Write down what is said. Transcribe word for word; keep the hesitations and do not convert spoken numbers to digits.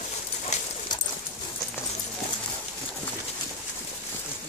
(no speech)